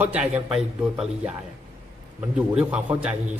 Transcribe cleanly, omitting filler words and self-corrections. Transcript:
เข้าใจกันไปโดยปริยาย มันอยู่ด้วยความเข้าใจจริง